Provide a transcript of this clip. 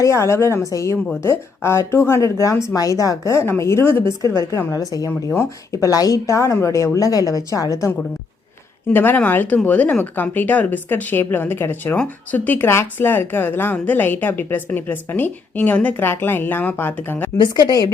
நிறைய அளவில் நம்ம செய்யும்போது 200 கிராம்ஸ் மைதாக்கு நம்ம 20 பிஸ்கட் வரைக்கும் நம்மளால் செய்ய முடியும். இப்போ லைட்டாக நம்மளுடைய உள்ளங்கையில் வச்சு அழுத்தம் கொடுங்க. இந்த மாதிரி நம்ம அழுத்தும் போது நமக்கு கம்ப்ளீட்டாக ஒரு பிஸ்கட் ஷேப்பில் வந்து கிடச்சிரும். சுற்றி கிராக்ஸ்லாம் இருக்குது, அதெல்லாம் வந்து லைட்டாக அப்படி ப்ரெஸ் பண்ணி ப்ரெஸ் பண்ணி நீங்கள் வந்து கிராக்லாம் இல்லாமல் பார்த்துக்கோங்க. பிஸ்கட்டை எப்படி